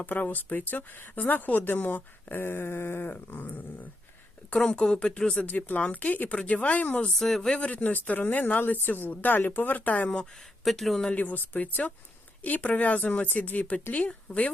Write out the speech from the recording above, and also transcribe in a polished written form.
Праву спицю, знаходимо кромкову петлю за дві планки і продіваємо з виворітної сторони на лицьову. Далі повертаємо петлю на ліву спицю і пров'язуємо ці дві петлі.